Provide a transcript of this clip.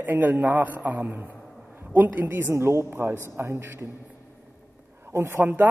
Engel nachahmen und in diesen Lobpreis einstimmen. Und von da